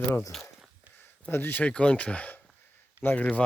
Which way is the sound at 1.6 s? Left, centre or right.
Centre.